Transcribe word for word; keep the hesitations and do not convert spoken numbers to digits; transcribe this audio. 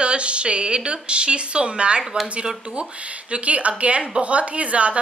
Shade She's So Matte one zero two, जो कि again बहुत ही ज़्यादा।